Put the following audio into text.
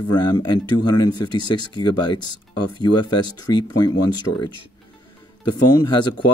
RAM and 256 GB of UFS 3.1 storage. The phone has a quad